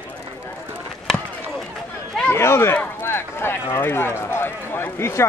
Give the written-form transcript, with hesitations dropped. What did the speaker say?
Killed it. Oh, yeah. He's trying.